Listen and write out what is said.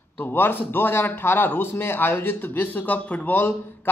तो वर्ष 2018 रूस में आयोजित विश्व कप फुटबॉल का